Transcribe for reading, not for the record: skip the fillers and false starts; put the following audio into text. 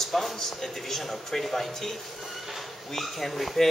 Response, a division of CreativeIT. We can repair